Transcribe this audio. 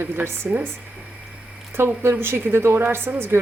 Kullanabilirsiniz. Tavukları bu şekilde doğrarsanız.